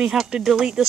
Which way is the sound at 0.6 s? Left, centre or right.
Centre.